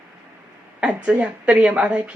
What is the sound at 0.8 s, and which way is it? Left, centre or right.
A woman's voice, centre.